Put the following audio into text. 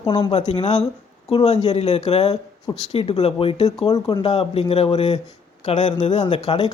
போனோம் பார்த்தீங்கன்னா கூடுவாஞ்சேரியில் இருக்கிற ஃபுட் ஸ்ட்ரீட்டுக்குள்ளே போயிட்டு கோல்கொண்டா அப்படிங்கிற ஒரு கடை இருந்தது. அந்த கடை.